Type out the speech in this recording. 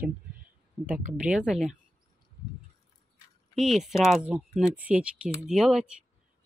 Вот так обрезали. И сразу надсечки сделать.